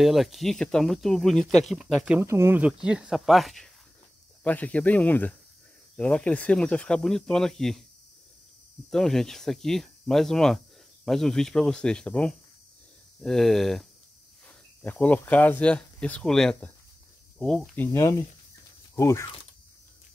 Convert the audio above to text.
Ela aqui, que tá muito bonito, que aqui é muito úmido aqui, essa parte. A parte aqui é bem úmida. Ela vai crescer muito, vai ficar bonitona aqui. Então, gente, isso aqui, mais um vídeo para vocês, tá bom? É Colocasia esculenta ou inhame roxo.